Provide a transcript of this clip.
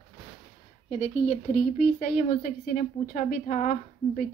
ये देखें, ये 3 पीस है। ये मुझसे किसी ने पूछा भी था।